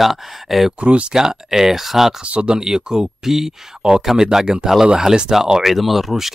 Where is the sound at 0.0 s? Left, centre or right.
Centre.